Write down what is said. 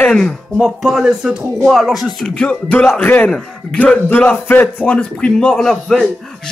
On m'a pas laissé trop roi, alors je suis le gueux de la reine. Gueule de la fête pour un esprit mort la veille.